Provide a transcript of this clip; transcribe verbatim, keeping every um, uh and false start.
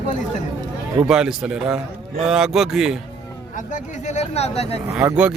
రూపాయలు ఇస్తలేరా? అగ్గోకి అగ్గకి.